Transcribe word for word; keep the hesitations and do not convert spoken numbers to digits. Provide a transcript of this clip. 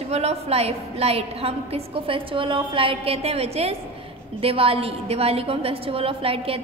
Festival of life light, हम किसको festival of light कहते हैं? Which is Diwali. Diwali को हम festival of light कहते हैं।